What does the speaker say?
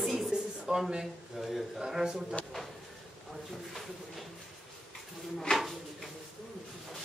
This is only resultat.